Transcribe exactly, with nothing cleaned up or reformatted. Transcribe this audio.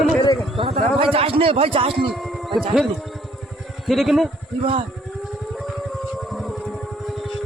ভাই যাস নে, ভাই যাস নি। ফের ফের এখানে। কি ভাই?